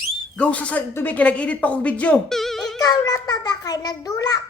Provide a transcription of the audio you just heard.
Gaw sa tubig kay nag-edit pa kog video. Ikaw ra pa ba kay nagdula?